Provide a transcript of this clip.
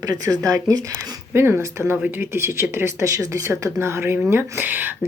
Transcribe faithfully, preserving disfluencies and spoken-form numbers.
Працездатність. Він у нас становить дві тисячі триста шістдесят одна гривня.